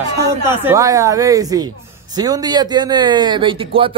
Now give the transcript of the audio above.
Vaya, Daisy. Si un día tiene 24